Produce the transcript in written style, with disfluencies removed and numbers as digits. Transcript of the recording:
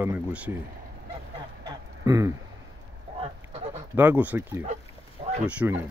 Гусей. Да, гусаки, гусюни.